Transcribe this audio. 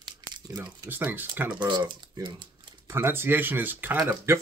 You know, this thing's kind of a, you know, pronunciation is kind of different.